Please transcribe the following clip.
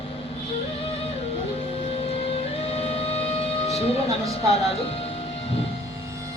సూర్య నమస్కారాలు.